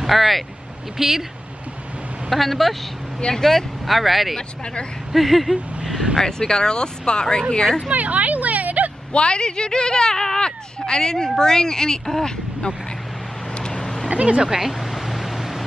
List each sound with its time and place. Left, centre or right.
0.0 s speech: centre
0.9 s speech: centre
2.2 s speech: centre
6.1 s speech: left
7.9 s speech: right
9.1 s speech: left
13.6 s vehicle: left
14.0 s a sound: right
14.5 s a sound: centre